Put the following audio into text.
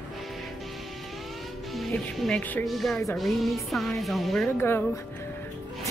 Make sure you guys are reading these signs on where to go.